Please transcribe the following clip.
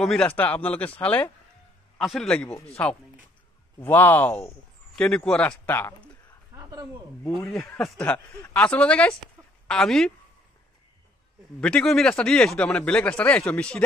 কমি ৰাস্তা আপোনালোকে চালে আচৰিত লাগিব। চাওক, ৱাও, কেনেকুৱা ৰাস্তা, বঢ়িয়া ৰাস্তা। আচলতে গাইছ, আমি বেটিকমি ৰাস্তা দি আহিছোঁ, তাৰমানে বেলেগ ৰাস্তাৰে আহিছোঁ আমি চিধা।